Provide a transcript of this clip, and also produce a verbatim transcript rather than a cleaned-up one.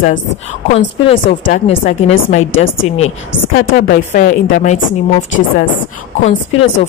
Conspiracy of darkness against my destiny, scatter by fire in the mighty name of Jesus. Conspiracy of